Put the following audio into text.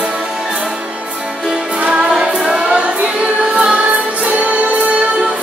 I love you until.